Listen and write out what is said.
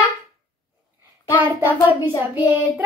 Carta, forbice, pietra.